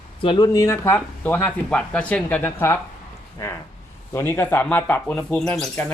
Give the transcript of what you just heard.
ส่วนรุ่นนี้นะครับตัว 50 วัตต์ก็เช่นกันนะครับ ตัวนี้ก็สามารถปรับอุณหภูมิได้เหมือนกัน